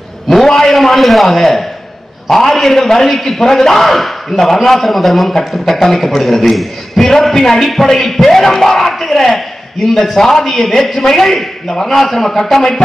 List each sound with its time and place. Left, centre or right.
0.5 s a man's voice: centre
0.7 s a man's voice: centre
6.5 s a man's voice: centre
7.1 s a man's voice: centre